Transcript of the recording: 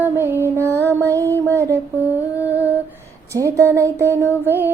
నా మై మరపు, చేతనైతే నువ్వే.